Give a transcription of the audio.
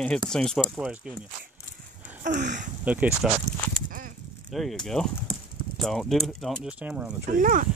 Can't hit the same spot twice, can you? Okay, stop. There you go. Don't just hammer on the tree. I'm not.